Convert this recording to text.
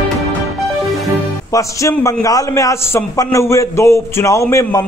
पश्चिम बंगाल में आज संपन्न हुए दो उपचुनाव में